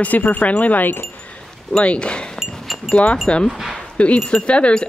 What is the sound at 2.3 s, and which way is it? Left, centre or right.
Clink, centre.